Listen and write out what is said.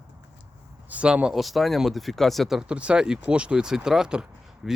Сама остання модифікація тракторця, і коштує цей трактор.